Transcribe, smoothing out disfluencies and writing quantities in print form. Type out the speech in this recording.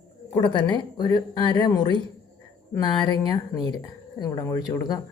കൂടെ തന്നെ ഒരു അരമുറി നാരങ്ങ നീര് ഇതും കൂടെ അങ്ങ് ഒഴിച്ചു കൊടുക്കാം.